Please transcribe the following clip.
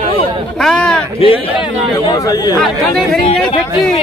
हाँ। ठीक। हत्थां दे फिरी जाई खिच्ची।